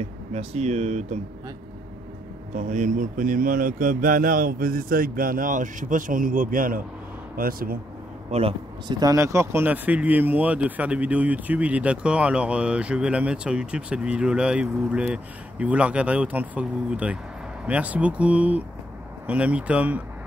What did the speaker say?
Merci Tom. Ouais. Attends, il y a une bonne poignée de main là, comme Bernard, on faisait ça avec Bernard. Je sais pas si on nous voit bien là. Ouais, c'est bon. Voilà. C'était un accord qu'on a fait lui et moi de faire des vidéos YouTube. Il est d'accord, alors je vais la mettre sur YouTube cette vidéo là et vous la regarderez autant de fois que vous voudrez. Merci beaucoup, mon ami Tom.